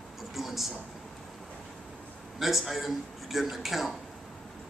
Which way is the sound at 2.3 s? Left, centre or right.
Centre.